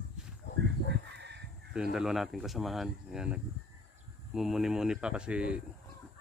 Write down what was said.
Ito yung dalawa natin kasamahan. Ayan, nagmumuni-muni pa kasi.